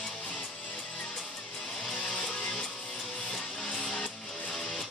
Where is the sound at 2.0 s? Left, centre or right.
Left.